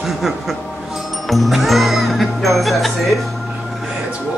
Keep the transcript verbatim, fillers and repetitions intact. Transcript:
Yo, is that safe? Yeah, it's